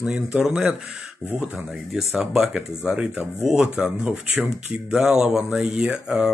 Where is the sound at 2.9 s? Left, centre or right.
Centre.